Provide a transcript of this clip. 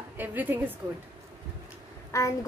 Everything is good. And.